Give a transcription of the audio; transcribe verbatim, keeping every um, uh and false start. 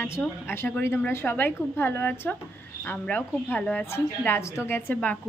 আছো? আশা করি তোমরা সবাই খুব ভালো আছো, আমরাও খুব ভালো আছি। রাজ তো গেছে বাঁকুড়া।